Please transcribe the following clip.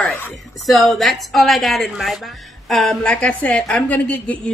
All right, so that's all I got in my box. Like I said, I'm gonna get